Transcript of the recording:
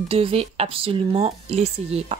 Devez absolument l'essayer.